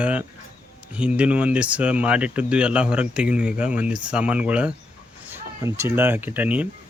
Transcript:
ಹಿಂದಿನ ಒಂದಿವ್ಸ ಮಾಡಿಟ್ಟದ್ದು ಎಲ್ಲ ಹೊರಗೆ ತೆಗಿನು. ಈಗ ಒಂದಿಷ್ಟು ಸಾಮಾನುಗಳು ಒಂದು ಚೀಲ ಹಾಕಿಟ್ಟಾನಿ.